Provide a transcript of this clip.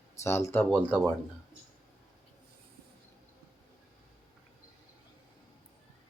चालता बोलता भांडणं.